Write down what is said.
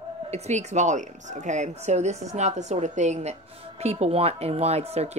It speaks volumes, okay? So this is not the sort of thing that people want in wide circulation.